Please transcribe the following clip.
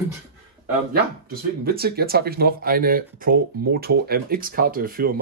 Ja, deswegen witzig, jetzt habe ich noch eine Pro Moto MX-Karte für